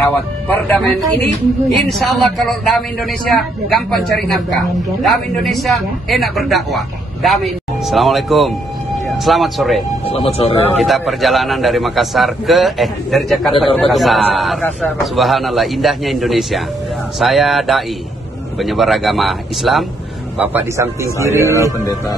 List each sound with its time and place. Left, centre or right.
0.1 s speech: centre
1.9 s a man's voice: centre
10.0 s speech: left
10.9 s a man's voice: centre
21.5 s speech: centre